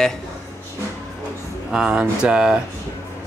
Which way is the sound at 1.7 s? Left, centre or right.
Centre.